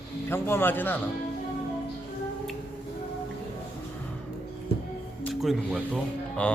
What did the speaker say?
평범하진 않아. 찍고 있는 거야 또?